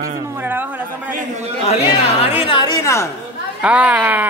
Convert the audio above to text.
Morará bajo la sombra de la Harina, harina, harina. Ah.